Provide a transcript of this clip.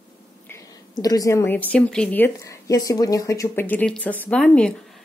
Друзья мои, всем привет! Я сегодня хочу поделиться с вами